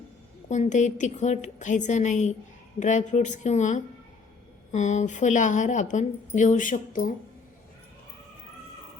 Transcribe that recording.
कोणतंही तिखट खायचं नाही. ड्रायफ्रूट्स किंवा फलाहार आपण घेऊ शकतो.